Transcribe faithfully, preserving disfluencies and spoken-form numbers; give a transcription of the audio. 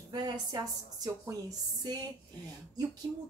Tivesse, se eu conhecer. É. E o que mudou?